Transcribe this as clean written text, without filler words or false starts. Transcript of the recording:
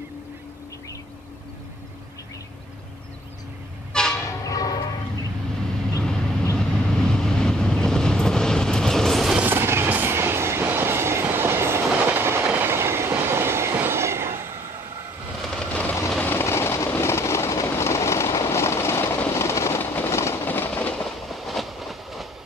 (no speech)